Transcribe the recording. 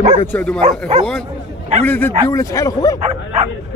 كما كتشاهدوا معنا الاخوان، وليدات ديالها شحال أخويا؟